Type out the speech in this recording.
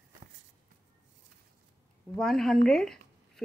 100.